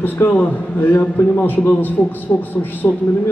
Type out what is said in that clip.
Пускала, я понимал, что даже с фокусом 600 мм.